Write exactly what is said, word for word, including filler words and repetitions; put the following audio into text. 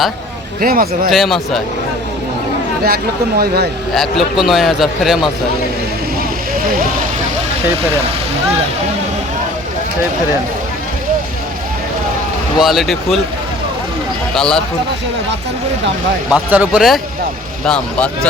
Frame আছে ভাই। Frame আছে। এটা এক লক্ষ নয় ভাই। এক লক্ষ নয় হাজার ফ্রেম আছে। সেই ফ্রেম, সেই frame, quality full, colourful. বাচ্চার উপরে দাম ভাই। বাচ্চার উপরে দাম, বাচ্চা।